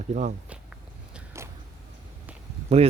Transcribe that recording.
พี่น้อง มื้อนี้